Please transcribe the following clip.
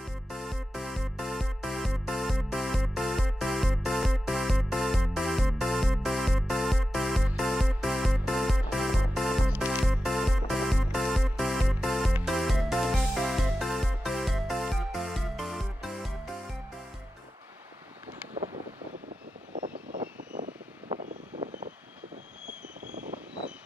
(no speech)